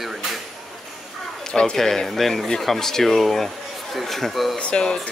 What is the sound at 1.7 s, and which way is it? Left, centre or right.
Speech, centre.